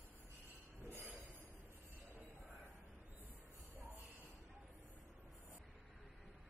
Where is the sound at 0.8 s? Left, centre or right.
Right.